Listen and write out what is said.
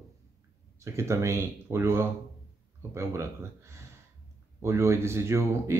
Isso aqui também olhou, opa, é o branco, né? Olhou e decidiu.